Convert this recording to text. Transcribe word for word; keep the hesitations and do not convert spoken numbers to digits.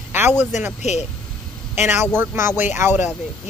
I was in a pit and I worked my way out of it.